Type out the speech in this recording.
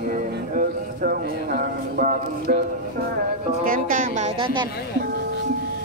Ken cang bảo ta căn.